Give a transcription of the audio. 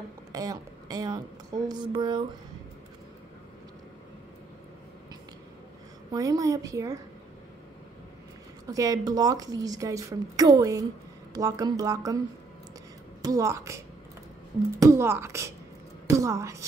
Ankles, bro. Why am I up here? Okay, I block these guys from going. Block them, block them. Block. Block. Block.